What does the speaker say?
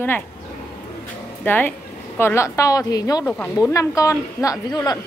Này. Đấy. Còn lợn to thì nhốt được khoảng 4-5 con. Lợn ví dụ lợn.